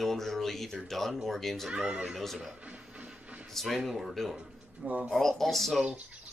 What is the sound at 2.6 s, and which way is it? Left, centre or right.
Printer, right.